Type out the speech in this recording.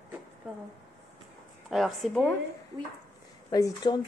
Pas grave. Alors, c'est bon? Oui. Vas-y, tourne.